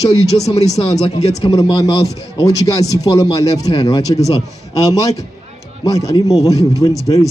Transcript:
Show you just how many sounds I can get to come out of my mouth. I want you guys to follow my left hand, all right? Check this out. Mike, I need more volume. It went very